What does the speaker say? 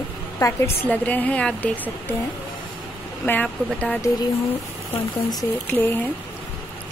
Packets लग रहे हैं, आप देख सकते हैं। मैं आपको बता दे रही हूँ कौन कौन से क्ले हैं।